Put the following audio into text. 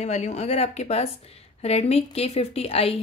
वाली हूँ। अगर आपके पास Redmi K50i।